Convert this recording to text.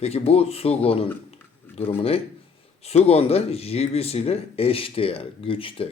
Peki bu Sugon'un durumu ne? Sugon da JBC ile eşdeğer güçte.